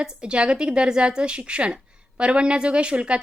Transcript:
जागतिक दर्जाचं शिक्षण परवडण्याजोग्या शुल्कात.